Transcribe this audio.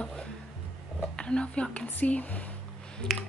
I don't know if y'all can see.